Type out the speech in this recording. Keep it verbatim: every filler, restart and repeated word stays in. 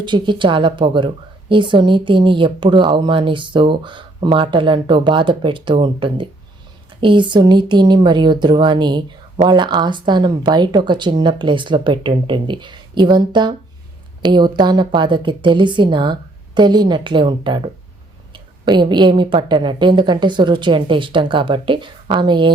సురుచికి చాలా పొగరు. ఈ సునీతిని ఎప్పుడు అవమానిస్తూ, మాటలంటూ బాధ పెడుతూ ఉంటుంది. ఈ సునీతిని మరియు ధ్రువాని వాళ్ళ ఆస్థానం బయట ఒక చిన్న ప్లేస్లో పెట్టుంటుంది. ఇవంతా ఈ ఉత్తానపాదకి తెలిసినా తెలియనట్లే ఉంటాడు, ఏమీ పట్టనట్టు. ఎందుకంటే సురుచి అంటే ఇష్టం కాబట్టి ఆమె ఏం.